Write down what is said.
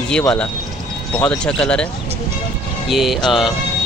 ये वाला बहुत अच्छा कलर है। ये।